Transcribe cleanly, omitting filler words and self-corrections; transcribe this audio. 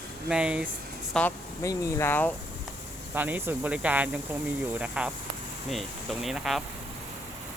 ในสต็อกไม่มีแล้ว ตอนนี้ศูนย์บริการยังคงมีอยู่นะครับ นี่ตรงนี้นะครับ